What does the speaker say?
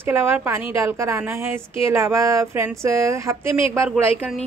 इसके अलावा पानी डालकर आना है। इसके अलावा फ्रेंड्स हफ्ते में एक बार गुड़ाई करनी।